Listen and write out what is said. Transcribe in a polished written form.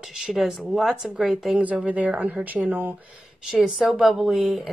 She does lots of great things over there on her channel. She is so bubbly.